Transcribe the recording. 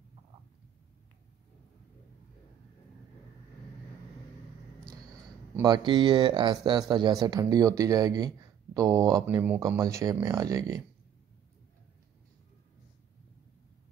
बाकी ये आहिस्ता आहिस्ता जैसे ठंडी होती जाएगी तो अपनी मुकम्मल शेप में आ जाएगी।